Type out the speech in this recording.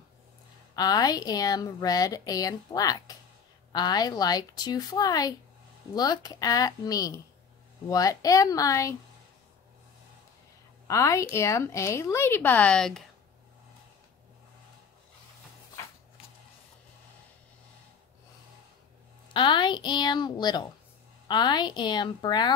I am red and black. I like to fly. Look at me. What am I? I am a ladybug. I am little. I am brown.